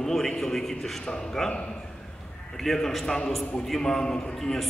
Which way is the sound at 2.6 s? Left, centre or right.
Centre.